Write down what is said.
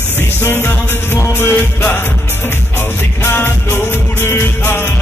Die stond altijd voor me klaar, als ik haar nodig had.